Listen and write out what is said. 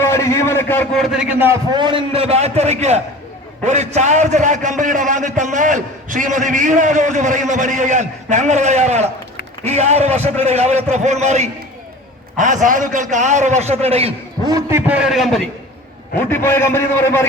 ജീവനക്കാർക്ക് കൊടുത്തിരിക്കുന്ന ഫോണിന്റെ ബാറ്ററിക്ക് ഒരു ചാർജർ ആ കമ്പനിയുടെ വാങ്ങി തന്നാൽ ശ്രീമതി വീണ ജോർജ് പറയുന്ന പണി ചെയ്യാൻ ഞങ്ങൾ തയ്യാറാണ്. ഈ 6 വർഷത്തിനിടയിൽ അവരെത്ര ഫോൺ മാറി? ആ സാധുക്കൾക്ക് 6 വർഷത്തിനിടയിൽ പൂട്ടിപ്പോയൊരു കമ്പനി, പൂട്ടിപ്പോയ കമ്പനി എന്ന് പറയുമ്പോൾ.